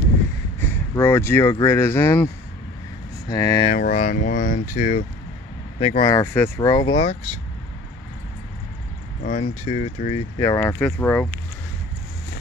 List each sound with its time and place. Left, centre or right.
0.9 s speech: centre
3.3 s speech: centre
3.7 s speech: left
9.2 s speech: left
10.4 s speech: centre